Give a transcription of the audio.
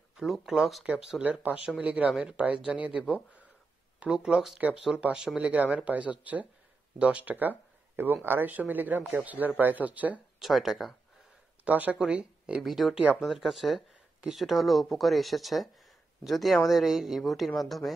ফ্লুক্লক্স ক্যাপসুলের 500 মিলিগ্রামের price জানিয়ে দিব। ফ্লুক্লক্স capsule 500 মিলিগ্রামের price হচ্ছে 10 টাকা এবং 250 মিলিগ্রাম ক্যাপসুলের প্রাইস হচ্ছে 6 টাকা। তো আশা করি এই ভিডিওটি আপনাদের কাছে কিছুটা হলেও উপকারে এসেছে। যদি আমাদের এই রিভিউটির মাধ্যমে।